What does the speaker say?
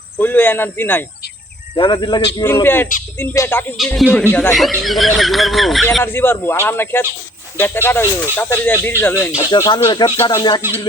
শরীরে এনার্জি নাই। এনার্জি লাগে কি? তিন প্লেট আকিজ বিড়ি লইন গা, যাই। এনার্জি পারবো। এনার্জি বাড়বো আর আপনার ক্ষেত ব্যাগটা কাটা হয়ে যাবো, তাড়াতাড়ি যায় বিড়িটা লইন। আচ্ছা, চালু রে, খেত কাট, আমি আকিজ বিড়ি।